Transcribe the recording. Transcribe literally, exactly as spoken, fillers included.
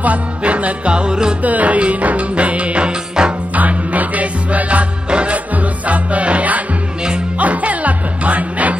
වත් වෙන කවුරුද ඉන්නේ? අන් විදෙස්වලත් තොරතුරු සපයන්නේ. ඔහෙලට. මන්න.